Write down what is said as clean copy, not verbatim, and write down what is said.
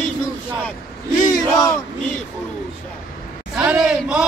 می‌جوشد، ایران می‌خروشد. سر ما.